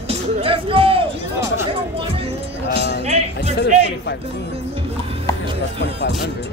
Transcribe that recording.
Let's go! I said there's 25 teams. About 2,500.